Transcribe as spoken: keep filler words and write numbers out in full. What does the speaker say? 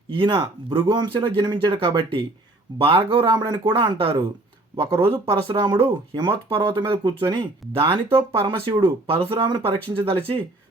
ఈయన భృగువంశంలో జన్మించాడు కాబట్టి భార్గవరాముడని కూడా అంటారు. ఒకరోజు పరశురాముడు హిమవత్ పర్వతం మీద కూర్చొని దానితో పరమశివుడు పరశురాముని పరీక్షించదలిచి.